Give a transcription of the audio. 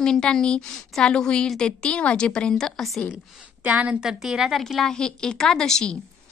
मिनिटांनी चालू होईल, ते 3 वाजेपर्यंत असेल. त्यानंतर 13 तारखेला आहे एकादशी.